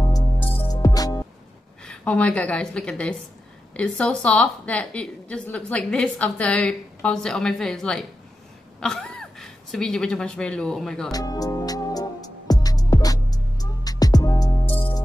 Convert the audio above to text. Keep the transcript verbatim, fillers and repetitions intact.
Oh my god, guys, look at this. It's so soft that it just looks like this after I pounce it on my face. Like, sebiji macam marshmallow. Oh my god.